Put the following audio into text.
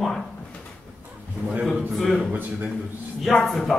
Має бути робочий день. Як це так?